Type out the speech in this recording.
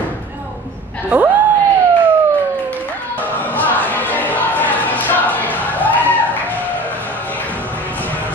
Ooh.